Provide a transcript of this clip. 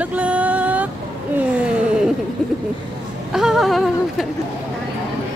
ลึกๆ